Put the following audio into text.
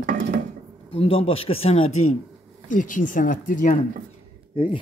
Bundan başqa sənədin ilkin sənəddir, yəni.